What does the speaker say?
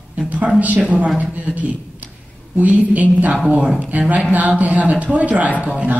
In partnership with our community, weaveinc.org. And right now they have a toy drive going on.